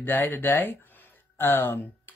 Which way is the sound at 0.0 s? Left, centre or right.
Left.